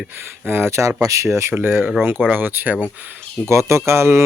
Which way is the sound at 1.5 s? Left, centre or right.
Right.